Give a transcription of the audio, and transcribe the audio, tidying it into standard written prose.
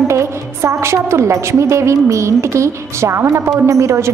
అంటే సాక్షాత్తు లక్ష్మీదేవి మీ ఇంటికి శ్రావణ పౌర్ణమి రోజు.